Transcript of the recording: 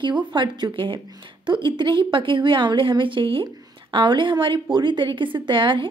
कि वो फट चुके हैं। तो इतने ही पके हुए आंवले हमें चाहिए। आंवले हमारे पूरी तरीके से तैयार हैं।